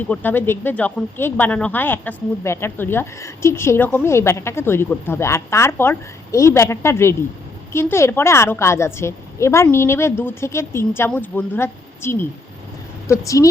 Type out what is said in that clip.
করতে হবে। দেখবে যখন কেক বানানো হয় একটা স্মুথ ব্যাটার তৈরি হয়, ঠিক সেই রকমই এই ব্যাটারটাকে তৈরি করতে হবে। আর তারপর এই ব্যাটারটা রেডি। কিন্তু এরপরে আরও কাজ আছে। এবার নিয়ে নেবে 2 থেকে 3 চামচ বন্ধুরা চিনি। তো চিনি।